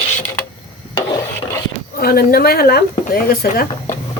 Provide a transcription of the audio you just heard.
আমি নামাই হলাম, হয়ে গেছে গা।